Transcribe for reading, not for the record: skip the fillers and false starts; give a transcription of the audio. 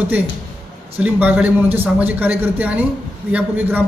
होते सलीम बागाडे म्हणून, जे सामाजिक कार्यकर्ते आणि यापूर्वी ग्राम.